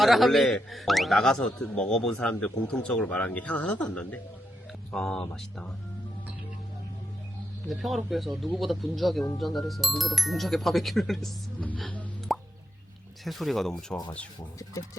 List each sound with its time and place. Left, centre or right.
0.0 s a man's voice: centre
7.7 s speech: centre
12.3 s plop: centre
13.2 s speech: centre